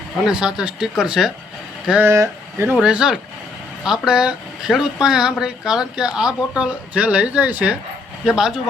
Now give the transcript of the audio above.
અને સાથે સ્ટીકર છે કે એનું રિઝલ્ટ આપણે ખેડૂત પાસે સાંભળી, કારણ કે આ બોટલ જે લઈ જાય છે એ બાજુ.